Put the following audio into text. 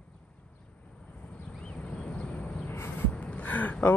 Ang